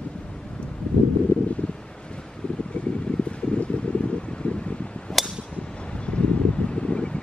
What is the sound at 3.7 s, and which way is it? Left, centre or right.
Wind, left.